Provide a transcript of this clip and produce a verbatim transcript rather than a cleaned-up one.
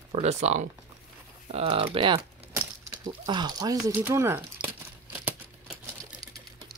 For this song. Uh, but yeah. Oh, why is it keep doing that?